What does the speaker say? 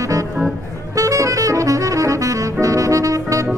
(no speech)